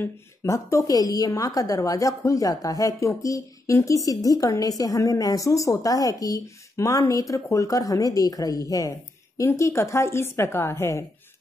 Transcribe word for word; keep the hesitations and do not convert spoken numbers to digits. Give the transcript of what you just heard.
भक्तों के लिए माँ का दरवाजा खुल जाता है, क्योंकि इनकी सिद्धि करने से हमें महसूस होता है कि माँ नेत्र खोलकर हमें देख रही है। इनकी कथा इस प्रकार है।